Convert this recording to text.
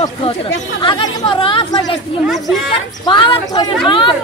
خٲطرٕ۔ اگر یِمو راتھ لٲگۍ اَسہِ یِم میٖٹر، پاور تھٲوِن آف۔